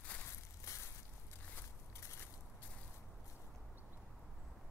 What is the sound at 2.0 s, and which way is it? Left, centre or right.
Walk, left.